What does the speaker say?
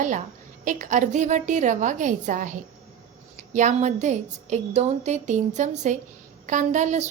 एक अर्धी वाटी रवा घ्यायचा आहे. यामध्येच एक 2 ते 3 चमचे कांदा लसूण.